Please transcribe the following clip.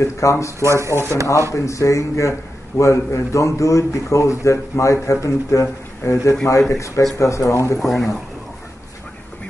That comes quite often up and saying, well, don't do it because that might happen, that might expect us around the corner.